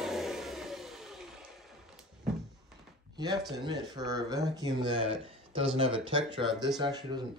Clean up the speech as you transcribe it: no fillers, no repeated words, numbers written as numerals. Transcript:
You have to admit, for a vacuum that doesn't have a TekDrive, this actually doesn't